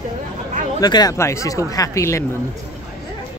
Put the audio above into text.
Look at that place, it's called Happy Lemon.